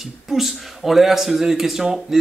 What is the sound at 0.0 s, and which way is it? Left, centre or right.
A man's voice, centre.